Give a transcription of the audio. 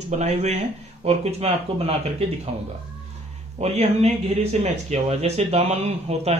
बनाए हुए हैं और कुछ मैं आपको बना करके दिखाऊंगा। और ये हमने घेरे से मैच किया हुआ है, जैसे दामन होता।